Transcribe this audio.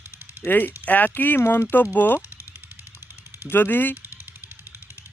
এই একই মন্তব্য যদি